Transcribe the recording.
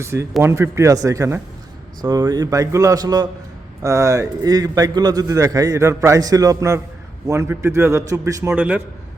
150 আছে এখানে। সো এই বাইকগুলো আসলে, এই বাইকগুলো যদি দেখাই, এটার প্রাইস ছিল আপনার 150 2024 মডেলের।